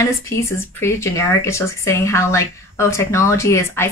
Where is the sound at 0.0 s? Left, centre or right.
Centre.